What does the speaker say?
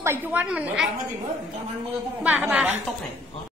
បាយ័នមិនអាច មើលទីមើលមិនបានមើលផង បាទ។ បានទុកនេះ។